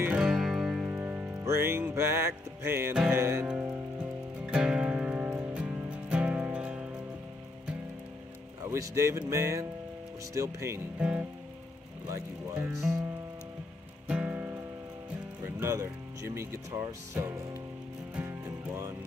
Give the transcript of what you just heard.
Bring back the panhead. I wish David Mann were still painting like he was. For another Jimi guitar solo and one